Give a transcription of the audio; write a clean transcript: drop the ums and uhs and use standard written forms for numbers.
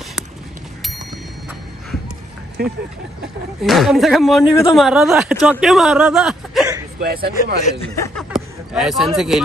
कम से कम मॉर्निंग में तो मार रहा था, चौके मार रहा था। इसको एहसन को मार रहे थे, एहसन से खेल।